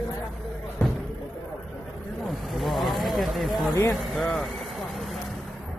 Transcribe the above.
Florin? Da.